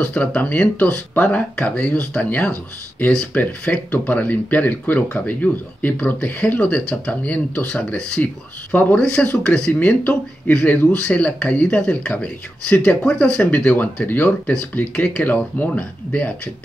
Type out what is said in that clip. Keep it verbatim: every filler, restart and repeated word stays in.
Los tratamientos para cabellos dañados. Es perfecto para limpiar el cuero cabelludo y protegerlo de tratamientos agresivos. Favorece su crecimiento y reduce la caída del cabello. Si te acuerdas, en video anterior te expliqué que la hormona D H T.